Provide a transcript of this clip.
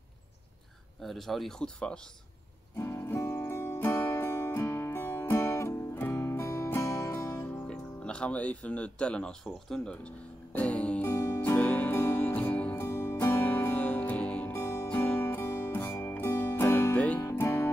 Dus hou die goed vast. Oké, en dan gaan we even tellen als volgt doen. Dat is 1, 2, 1, 2, 1, 2. Ga naar D.